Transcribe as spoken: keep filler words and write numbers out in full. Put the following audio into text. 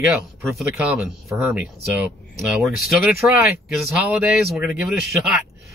You go. Proof of the common for Hermie. So uh, we're still gonna try because it's holidays. And we're gonna give it a shot.